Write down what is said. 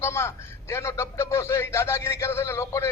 તાલુકામાં જેનો દબદબો છે એ દાદાગીરી કરે છે, એટલે લોકોને.